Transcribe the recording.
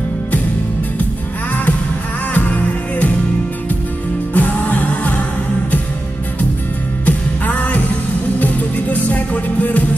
Un mutuo di 2 secoli per una.